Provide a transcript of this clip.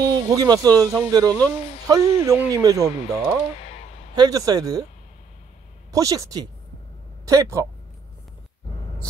거기 맞서는 상대로는 혈용님의 조합입니다. 헬즈사이드 460 테이퍼.